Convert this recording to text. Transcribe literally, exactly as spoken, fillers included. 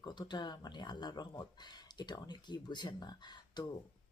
কতটা মানে আল্লাহর রহমত, এটা অনেকেই বুঝেন না। তো।